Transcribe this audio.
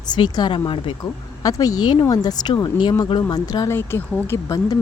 ಸ್ವೀಕಾರ ಮಾಡಬೇಕು, ಅಥವಾ ಏನು ಒಂದಷ್ಟು ನಿಯಮಗಳು ಮಂತ್ರಾಲಯಕ್ಕೆ ಹೋಗಿ ಬಂದ.